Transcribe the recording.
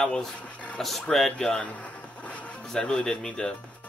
That was a spread gun, because I really didn't mean to.